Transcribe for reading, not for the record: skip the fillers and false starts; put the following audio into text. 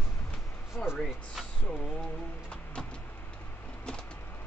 All right, so.